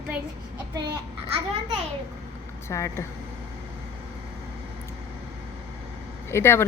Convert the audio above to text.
এরপরে আধা ঘন্টা এরকম। আচ্ছা, এটা আবার।